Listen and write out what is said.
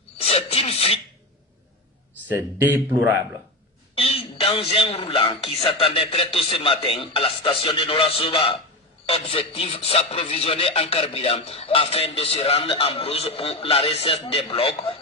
C'est une file. C'est déplorable. Dans un roulant qui s'attendait très tôt ce matin à la station de Nora-Soba. Objectif, s'approvisionner en carburant afin de se rendre en brousse pour la recette des blocs.